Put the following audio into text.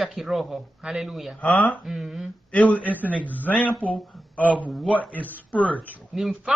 Cha kiroho. Haleluya. Huh? It's an example of what is spiritual. Ni mfano.